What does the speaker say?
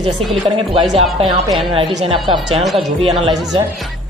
जैसे क्लिक करेंगे तो गाइस आपका यहाँ पे एनालिटिक्स यानी आपका चैनल का जो भी एनालिसिस है।